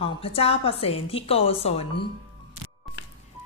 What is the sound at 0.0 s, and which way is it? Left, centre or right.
A woman's voice, centre.